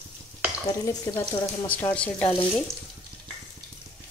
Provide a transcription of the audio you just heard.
करी लीफ के बाद थोड़ा सा मस्टर्ड सीड डालूंगी।